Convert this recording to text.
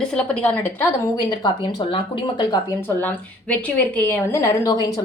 சிலப்பதிகாரம் எடுத்துட்டா அதை மூவேந்தர் காப்பியம் சொல்லலாம், குடிமக்கள் காப்பியம் சொல்லலாம், வெற்றி வேற்கையை வந்து நறுந்தொகைன்னு சொல்லலாம்.